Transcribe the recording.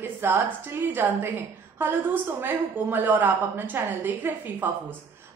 के साथ। चलिए जानते हैं। हेलो दोस्तों, मैं हूं कोमल और आप अपना चैनल देख रहे हैं फीफा फूस।